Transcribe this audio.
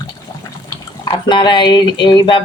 আপনারা এইভাবে।